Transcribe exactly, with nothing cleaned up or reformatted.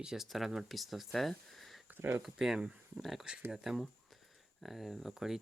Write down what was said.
Jest to Radmor P sto C, którego kupiłem jakoś chwilę temu, w okolicy.